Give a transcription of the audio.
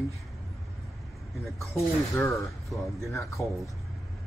In a colder plug, they're not cold.